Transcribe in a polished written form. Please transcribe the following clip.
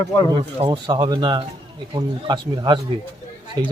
কোনো সমস্যা হবে না, এখন কাশ্মীর হাসবে। সেই।